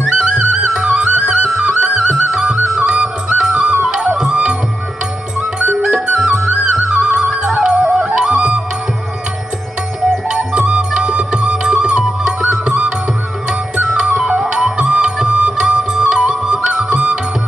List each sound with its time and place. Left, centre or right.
0.0 s music: right
5.6 s music: right
10.3 s music: right
14.1 s music: centre